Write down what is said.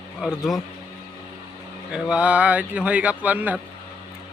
અડધું. એવા એટલું હોય કાપવાનું ને.